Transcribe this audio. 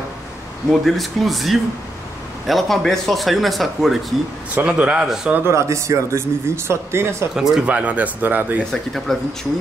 Modelo exclusivo. Ela com ABS só saiu nessa cor aqui. Só na dourada? Só na dourada esse ano, 2020, só tem nessa cor. Quantos que vale uma dessa dourada aí? Essa aqui tá pra 21.